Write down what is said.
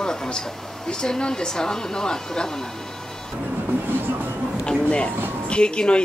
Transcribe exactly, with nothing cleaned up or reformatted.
が楽しかった。一緒に飲んで騒ぐのはクラブなのよ。あのね、景気のいい。